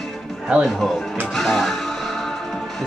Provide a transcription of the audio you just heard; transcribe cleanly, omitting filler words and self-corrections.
Helen Hall, 85.